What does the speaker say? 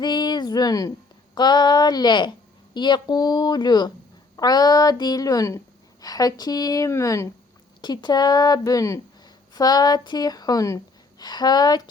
Azizun, gale, yekulu, adilun, hakimün, kitabün, fatihun.